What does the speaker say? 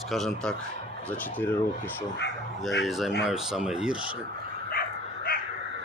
Скажімо так, за 4 роки, що я її займаюся, саме гірше.